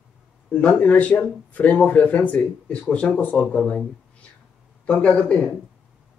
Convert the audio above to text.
Non inertial frame of reference से इस question को सॉल्व करवाएंगे। तो हम क्या करते हैं?